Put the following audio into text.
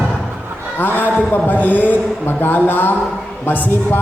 Ang ating mabait, magalang, masipag,